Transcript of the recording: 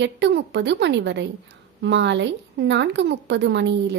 8:30 மணி வரை. மாலை 4:30 மணியிலிருந்து.